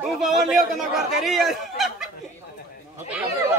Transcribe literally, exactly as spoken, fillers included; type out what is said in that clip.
Un favor, Leo, con la guardería.